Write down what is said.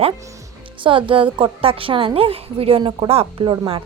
So ಅದು ಕೊಟ್ಟ ತಕ್ಷಣವೇ ವಿಡಿಯೋನು ಕೂಡ ಅಪ್ಲೋಡ್ ಮಾಡ್ತೀನಿ.